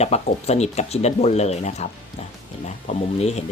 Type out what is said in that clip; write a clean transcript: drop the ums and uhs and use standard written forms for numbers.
จะประกบสนิทกับชิ้นด้านบนเลยนะครับนะเห็นไหมพอมุมนี้เห็น